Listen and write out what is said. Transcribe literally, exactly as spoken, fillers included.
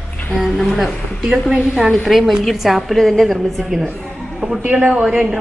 നമ്മൾ കുട്ടികൾക്ക് വേണ്ടിയിട്ടാണ് ഇത്രയും വലിയൊരു ചാപ്പൽ തന്നെ നിർമ്മിച്ചിരിക്കുന്നത്. അപ്പോൾ കുട്ടികൾ ഓരോ.